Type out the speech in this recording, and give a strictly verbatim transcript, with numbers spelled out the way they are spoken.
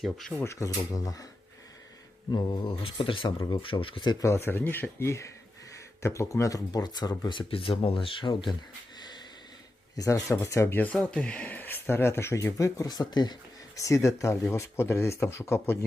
Є обшивочка зроблена. Ну, господар сам робив обшивочку. Це відправився раніше, і теплоакумулятор борца робився під замовлення ще один. І зараз треба це обв'язати, старе те, що є, використати. Всі деталі. Господар десь там шукав по одній.